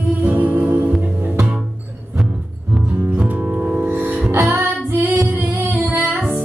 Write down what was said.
I didn't ask.